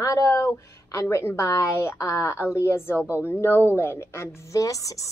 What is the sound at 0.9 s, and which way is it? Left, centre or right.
A woman's voice, left.